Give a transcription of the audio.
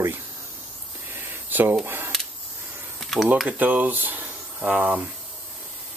So we'll look at those.